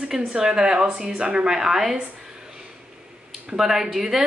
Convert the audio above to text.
Concealer that I also use under my eyes, but I do this.